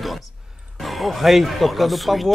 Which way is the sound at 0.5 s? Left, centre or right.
Centre.